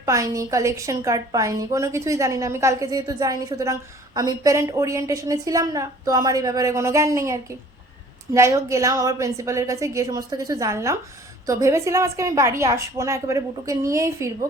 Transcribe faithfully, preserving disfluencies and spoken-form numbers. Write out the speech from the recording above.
পাইনি, collection card পাইনি, কোনো কিছুই জানি না। আমি কালকে যেহেতু যাইনি, সুতরাং আমি প্যারেন্ট ওরিয়েন্টেশনে ছিলাম না, তো আমার এই ব্যাপারে কোনো জ্ঞান নেই আর কি। যাই হোক, গেলাম আবার প্রিন্সিপালের কাছে, গিয়ে সমস্ত কিছু জানলাম। তো ভেবেছিলাম আজকে আমি বাড়ি আসবো না, একেবারে বুটুকে নিয়েই ফিরবো।